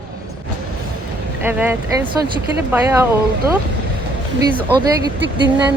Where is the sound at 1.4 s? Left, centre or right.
Centre.